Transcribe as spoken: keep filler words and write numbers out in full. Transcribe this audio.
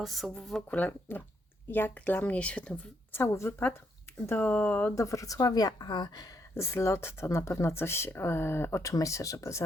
Osób w ogóle, no, jak dla mnie świetny cały wypad do, do Wrocławia, a zlot to na pewno coś, e, o czym myślę, żeby